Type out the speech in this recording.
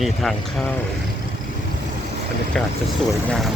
นี่ทางเข้า บรรยากาศจะสวยงาม